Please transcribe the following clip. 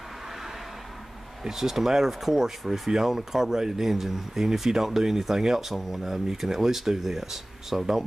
It's just a matter of course for if you own a carbureted engine, even if you don't do anything else on one of them, you can at least do this. So don't